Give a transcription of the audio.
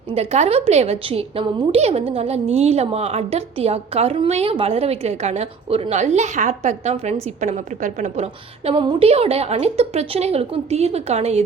இந்த கருவேப்பிலையை வச்சு நம்ம முடியை வந்து நல்லா நீளமாக, அடர்த்தியாக, கருமையாக வளர வைக்கிறதுக்கான ஒரு நல்ல ஹேர் பேக் தான் ஃப்ரெண்ட்ஸ் இப்போ நம்ம ப்ரிப்பேர் பண்ண போகிறோம். நம்ம முடியோட அனைத்து பிரச்சனைகளுக்கும் தீர்வு காண.